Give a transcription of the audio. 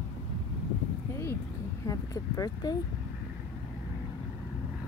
Hey, did you have a good birthday?